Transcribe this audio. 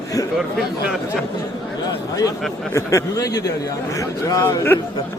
Torpil mi yapacağım? Ya hayır. Güme gider yani. Ya.